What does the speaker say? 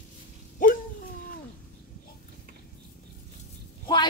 Khoai.